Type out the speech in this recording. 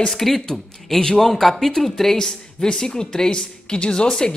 Escrito em João capítulo 3, versículo 3, que diz o seguinte: